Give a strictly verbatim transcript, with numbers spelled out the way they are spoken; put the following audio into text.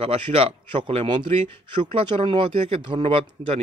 এলাকাবাসীরা। সকলে মন্ত্রী শুক্লাচরণ নোয়াতিয়াকে ধন্যবাদ জানিয়ে।